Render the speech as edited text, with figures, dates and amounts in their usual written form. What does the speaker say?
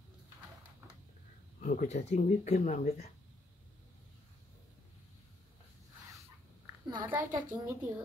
Mun ku cacing bikeun mami teh. Nah, teh cacing di dieu.